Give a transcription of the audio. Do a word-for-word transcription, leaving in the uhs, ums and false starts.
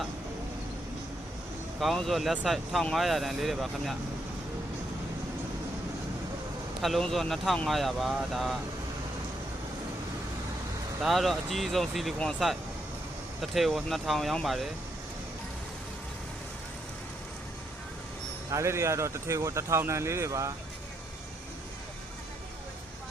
ခေါင်းစွပ်လက်ဆိုင်တစ်ထောင့်ငါးရာတန်လေးတွေပါခင်ဗျ။ခလုံးစွပ်နှစ်ထောင့်ငါးရာပါ။ဒါဒါကတော့အကြီးဆုံးဆီလီကွန်ဆိုင်တစ်ထည်ကိုနှစ်ထောင်ရောင်းပါတယ်။ဒါလေးတွေကတော့တစ်ထည်ကိုတစ်ထောင်တန်လေးတွေပါ။